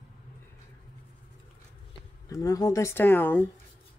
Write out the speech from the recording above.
I'm going to hold this down.